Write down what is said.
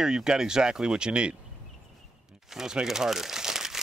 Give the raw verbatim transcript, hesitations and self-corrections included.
Here you've got exactly what you need. Let's make it harder.